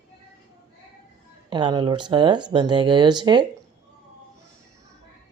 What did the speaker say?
આનો લોટ સરસ બંધાઈ ગયો છે.